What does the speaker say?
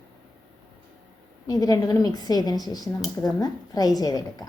ഇത് രണ്ടും കൂടി മിക്സ് ചെയ്തതിന് ശേഷം നമുക്കിതൊന്ന് ഫ്രൈ ചെയ്തെടുക്കാം.